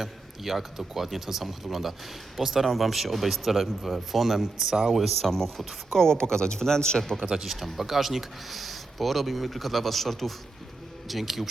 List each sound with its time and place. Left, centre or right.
0.0 s speech: centre
5.3 s speech: centre
7.0 s speech: centre
7.3 s speech: centre